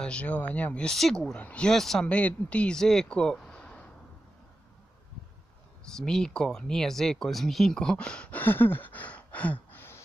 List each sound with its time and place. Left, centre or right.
0.0 s speech: centre
0.8 s speech: centre
1.3 s speech: centre
1.7 s speech: centre
2.0 s speech: centre
5.9 s speech: centre
8.4 s a sound: left